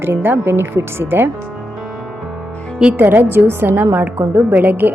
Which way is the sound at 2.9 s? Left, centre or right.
Right.